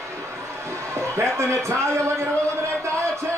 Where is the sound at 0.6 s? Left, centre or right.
Right.